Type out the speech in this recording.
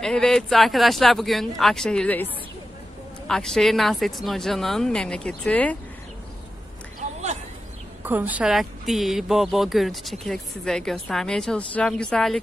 Evet arkadaşlar, bugün Akşehir'deyiz. Akşehir Nasrettin Hoca'nın memleketi. Konuşarak değil, bol bol görüntü çekerek size göstermeye çalışacağım güzellik.